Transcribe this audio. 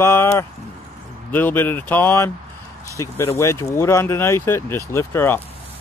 Bar, a little bit at a time, stick a bit of wedge of wood underneath it and just lift her up.